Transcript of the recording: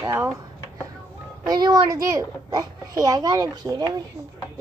What do you want to do? Hey, I got a computer.